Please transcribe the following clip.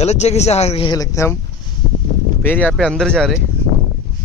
गलत जगह से आ गए लगता है हम। फिर यहाँ पे अंदर जा रहे।